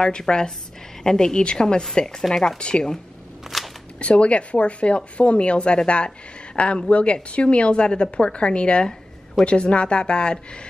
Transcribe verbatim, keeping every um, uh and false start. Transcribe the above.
Large breasts, and they each come with six, and I got two. So we'll get four full meals out of that. Um, we'll get two meals out of the pork carnita, which is not that bad.